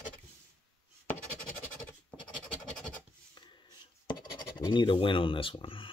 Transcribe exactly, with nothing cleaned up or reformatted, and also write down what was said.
We need a win on this one.